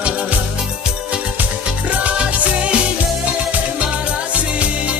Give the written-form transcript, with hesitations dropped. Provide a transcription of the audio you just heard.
Rasine marasi.